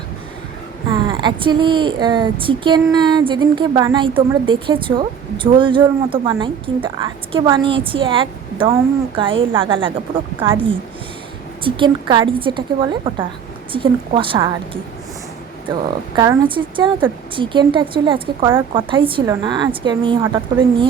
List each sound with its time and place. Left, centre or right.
0.9 s speech: centre
11.6 s speech: right
16.1 s a woman's voice: centre